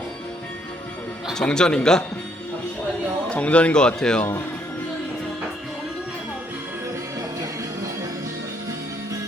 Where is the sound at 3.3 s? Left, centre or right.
Left.